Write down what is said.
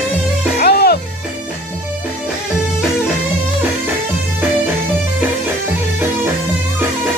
عوض.